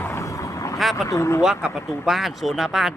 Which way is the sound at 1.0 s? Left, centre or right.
Left.